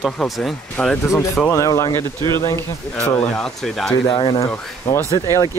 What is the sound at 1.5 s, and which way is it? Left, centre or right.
Speech, left.